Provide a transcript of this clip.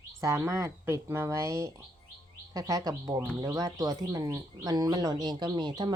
สามารถปิดมาไว้ คล้ายๆกับบ่ม หรือว่าตัวที่มันหล่นเองก็มีถ้ามัน